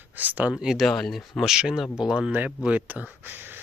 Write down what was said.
Стан ідеальний. Машина була не бита.